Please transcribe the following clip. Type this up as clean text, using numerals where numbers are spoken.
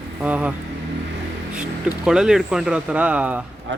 ಹಾಂ ಹಾಂ, ಇಷ್ಟು ಕೊಳಲಿ ಹಿಡ್ಕೊಂಡಿರೋ ಥರ.